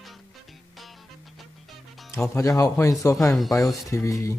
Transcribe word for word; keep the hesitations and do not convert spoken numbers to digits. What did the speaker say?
好，大家好，欢迎收看 BIOS T V。